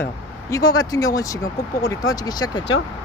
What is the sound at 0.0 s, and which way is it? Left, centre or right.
Speech, centre.